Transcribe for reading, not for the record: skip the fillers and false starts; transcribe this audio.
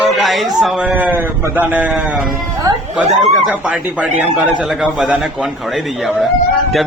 Guys, હવે બધાને, બધા એવું કે છે પાર્ટી પાર્ટી એમ કરે છે, એટલે કે હવે બધાને કોન ખવડાવી દઈએ આપણે.